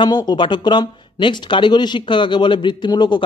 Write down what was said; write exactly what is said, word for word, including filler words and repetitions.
ও পাঠ্যক্রম। নেক্সট, কারিগরি শিক্ষা কাকে বলে? বৃত্তিমূলক ও।